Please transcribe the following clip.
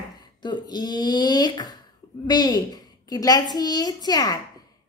તો 1, 2, કેટલા છે? 4.